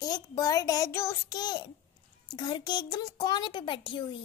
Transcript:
एक बर्ड है जो उसके घर के एकदम कोने पे बैठी हुई।